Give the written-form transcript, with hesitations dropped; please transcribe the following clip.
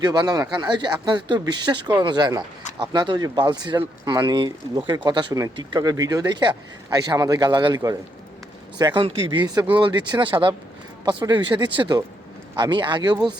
বানাবো না, কারণ ওই যে আপনাদের তো বিশ্বাস করানো যায় না। আপনারা তো ওই যে বালসিরাল মানে লোকের কথা শুনেন, টিকটকের ভিডিও দেখে আইসা আমাদের গালাগালি করেন। তো এখন কি ভিএফএস গ্লোবাল দিচ্ছে না, সাদা পাসপোর্টের ভিসা দিচ্ছে তো? আমি আগেও বলছি।